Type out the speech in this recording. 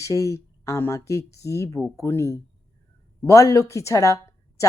সেই আমাকে কি বকুনি। বল লক্ষ্মী ছাড়া।